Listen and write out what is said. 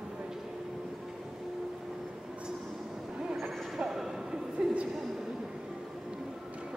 全然時間。